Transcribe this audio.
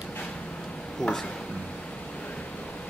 こうですね。